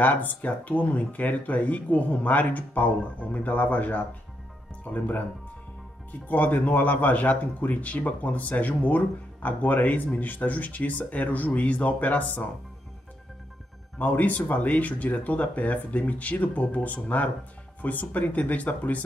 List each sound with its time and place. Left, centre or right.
0.0 s speech: left
6.2 s speech: left
13.9 s speech: left